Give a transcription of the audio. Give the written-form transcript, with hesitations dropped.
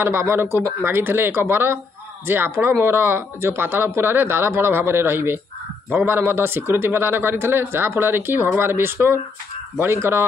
ବାମନଙ୍କୁ ମାଗିଥିଲେ ଏକ ବର ଯେ ଆପଣ ମୋର ଯେଉଁ ପାତାଳପୁରରେ ଦ୍ୱାରପାଳ ଭାବରେ ରହିବେ। ଭଗବାନ ମଧ୍ୟ ସ୍ୱୀକୃତି ପ୍ରଦାନ କରିଥିଲେ, ଯାହାଫଳରେ କି ଭଗବାନ ବିଷ୍ଣୁ ବଳିଙ୍କର।